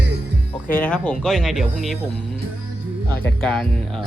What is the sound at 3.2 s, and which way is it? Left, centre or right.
Speech, centre.